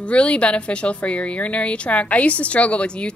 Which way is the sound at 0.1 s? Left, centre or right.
Left.